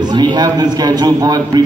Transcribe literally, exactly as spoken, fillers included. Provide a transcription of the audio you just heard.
We have the schedule board.